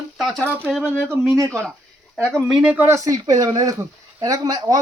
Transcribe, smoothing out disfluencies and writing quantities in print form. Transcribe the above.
তাছাড়াও পেয়ে যাবেন এরকম মিনে করা, এরকম মিনে করা সিল্ক পেয়ে যাবেন। এই দেখুন, এরকম।